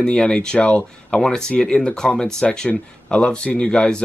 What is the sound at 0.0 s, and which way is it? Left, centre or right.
Speech, centre.